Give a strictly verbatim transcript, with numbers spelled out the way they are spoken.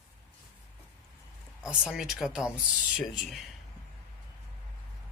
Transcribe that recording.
A samiczka tam siedzi.